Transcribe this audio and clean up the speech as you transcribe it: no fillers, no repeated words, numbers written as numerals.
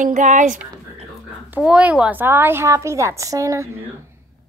And guys, boy was I happy that Santa. You knew?